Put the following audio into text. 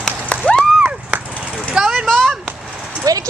Woo! Go in, Mom! Way to